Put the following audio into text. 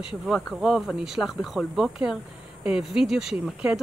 בשבוע הקרוב אני אשלח בכל בוקר וידאו שימקד.